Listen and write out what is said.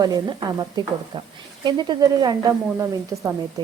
ഒന്ന് അമർത്തി കൊടുക്കാം. എന്നിട്ട് ഇതൊരു 2-3 മിനിറ്റ് സമയത്തേക്ക്.